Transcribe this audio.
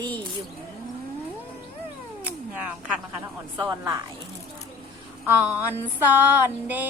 อยู่ งามคักนะคะเนาะ อ่อนซ้อนหลาย อ่อนซ้อนเด้